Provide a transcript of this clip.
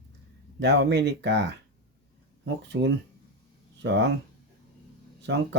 ดาวอเมริกา 60229